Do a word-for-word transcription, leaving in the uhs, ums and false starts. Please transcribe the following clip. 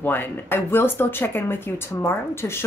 I will still check in with you tomorrow to show